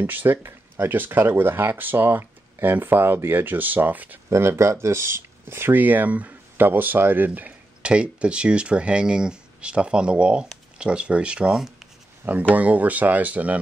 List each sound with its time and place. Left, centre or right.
0.0 s speech: right
4.3 s speech: right; by 11.5 s centre
11.5 s speech: centre
12.5 s speech: right